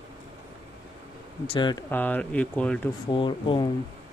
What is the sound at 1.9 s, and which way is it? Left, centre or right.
Speech, centre.